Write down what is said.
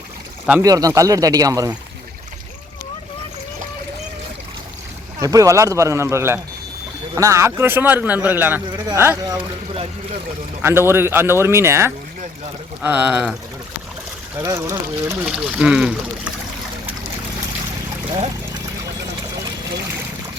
தம்பி ஒருத்தன் கல் எடுத்து அடிக்கிறான் பாருங்க. எப்படி விளாடுது பாருங்க நண்பர்களே. ஆனால் ஆக்ரோஷமாக இருக்கு நண்பர்களே. ஆனால் அந்த ஒரு மீன். ம்.